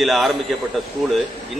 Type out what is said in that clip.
ஆரம்பிக்கப்பட்ட ஸ்கூலு.